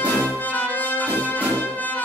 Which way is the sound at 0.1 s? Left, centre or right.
Left.